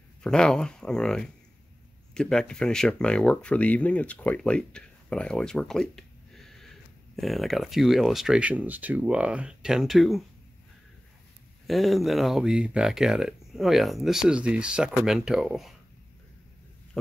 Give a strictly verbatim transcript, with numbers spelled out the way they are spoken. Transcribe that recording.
For now, I'm gonna get back to finish up my work for the evening. It's quite late, but I always work late. And I got a few illustrations to uh, tend to, and then I'll be back at it. Oh yeah, this is the Sacramento.